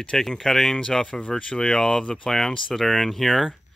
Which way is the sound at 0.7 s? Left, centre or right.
Centre.